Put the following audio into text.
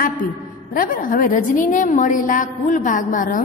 આપી, બરાબર? હવે રજનીને મળેલા કુલ ભાગમાં રંગ.